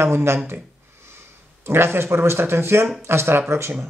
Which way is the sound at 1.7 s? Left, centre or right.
Right.